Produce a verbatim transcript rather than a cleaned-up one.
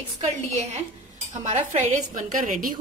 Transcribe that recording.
Mix कर लिए हैं। हमारा फ्राइड राइस बनकर रेडी।